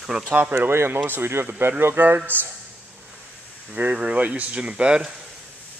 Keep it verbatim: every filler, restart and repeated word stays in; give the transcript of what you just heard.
Coming up top right away, you'll notice that we do have the bed rail guards. Very, very light usage in the bed.